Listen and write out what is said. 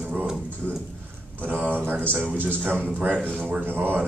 In a row if we could. But like I say, we just coming to practice and working hard.